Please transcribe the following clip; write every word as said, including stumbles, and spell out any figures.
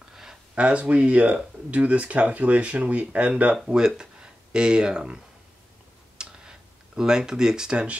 As we uh, do this calculation, we end up with a um, length of the extension.